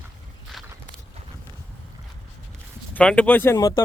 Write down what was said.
Front position మొత్తం.